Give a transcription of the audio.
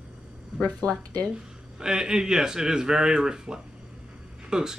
Reflective. Yes, it is very reflective. Oh, excuse